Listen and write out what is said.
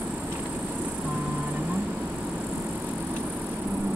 Nama.